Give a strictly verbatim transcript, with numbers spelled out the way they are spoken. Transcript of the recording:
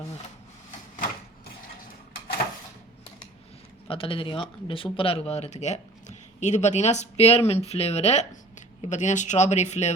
பார்த்தாலே தெரியும், இப்படி சூப்பராக இருக்கும் பார்க்குறதுக்கு. இது பார்த்தீங்கன்னா ஸ்பியர்மின்ட் ஃப்ளேவரு. இது பார்த்தீங்கன்னா ஸ்ட்ராபெரி ஃப்ளேவர்.